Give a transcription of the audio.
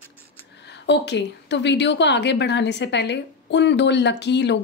Okay, तो video को आगे बढ़ाने से पहले उन दो लकी लोगों।